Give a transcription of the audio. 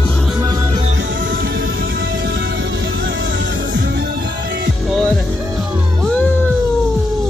और।